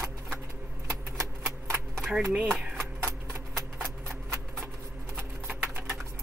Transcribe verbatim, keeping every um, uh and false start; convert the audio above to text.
Pardon me.